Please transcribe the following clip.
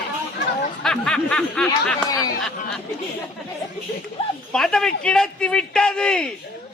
பதவி கிடைத்து விட்டது.